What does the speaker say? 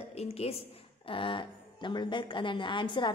In case നമ്മളുടെ എന്താണ് answer.